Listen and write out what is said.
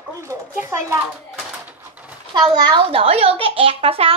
Cũng được, chắc hơi lâu. Sao lâu? Đổ vô cái ẹt là sao?